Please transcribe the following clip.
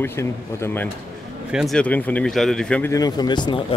Oder mein Fernseher drin, von dem ich leider die Fernbedienung vergessen